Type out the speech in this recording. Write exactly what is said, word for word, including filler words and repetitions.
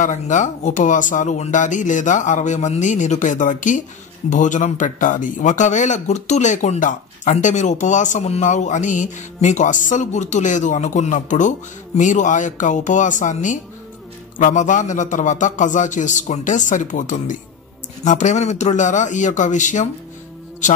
ప్రకారంగా ఉపవాసాలు ఉండాలి, లేదా అరవై మంది నిరుపేదలకి భోజనం పెట్టాలి. ఒకవేళ గుర్తు లేకుండా, అంటే మీరు ఉపవాసం ఉన్నారు అని మీకు అస్సలు గుర్తు లేదు అనుకున్నప్పుడు మీరు ఆ యొక్క ఉపవాసాన్ని రమదాన్ నెల తర్వాత కజా చేసుకుంటే సరిపోతుంది. నా ప్రేమ మిత్రులారా, ఈ యొక్క విషయం.